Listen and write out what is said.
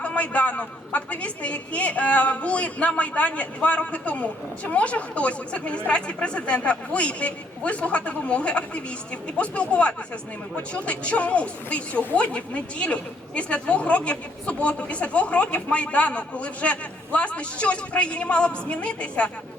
Майдану, активісти, які були на Майдані 2 роки тому. Чи може хтось з адміністрації президента вийти, вислухати вимоги активістів і поспілкуватися з ними, почути, чому сюди сьогодні, в неділю, після 2 років, в суботу, після 2 років Майдану, коли вже власне щось в країні мало б змінитися,